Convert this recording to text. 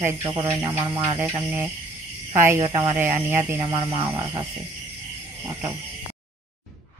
সাহায্য করেন, আমার মারে কেমনে খাই ওটা আমারে আনিয়া দিন আমার মা আমার কাছে ওটাও।